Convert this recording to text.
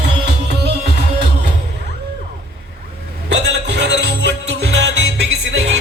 వదలకు brother అంటున్నది బిగిసిన ఈ.